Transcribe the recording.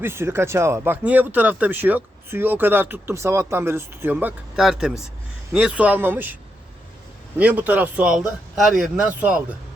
Bir sürü kaçağı var. Bak niye bu tarafta bir şey yok? Suyu o kadar tuttum, sabahtan beri su tutuyorum bak. Tertemiz. Niye su almamış? Niye bu taraf su aldı? Her yerinden su aldı.